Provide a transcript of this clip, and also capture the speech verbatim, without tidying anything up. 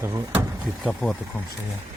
Кажу, під капотиком ще є.